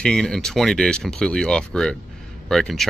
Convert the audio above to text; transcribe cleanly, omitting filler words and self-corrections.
And 20 days completely off-grid, where I can